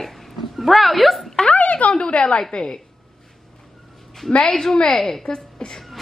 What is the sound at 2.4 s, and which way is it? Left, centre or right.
Speech, left.